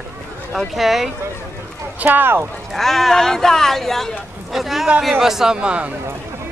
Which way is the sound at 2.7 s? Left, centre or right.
Centre.